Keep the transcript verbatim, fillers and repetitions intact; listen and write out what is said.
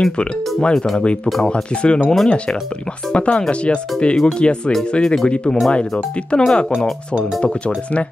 ンプル、マイルドなグリップ感を発揮するようなものには仕上がっております。まあ、ターンがしやすくて動きやすい、それでグリップもマイルドっていったのがこのソールの特徴ですね。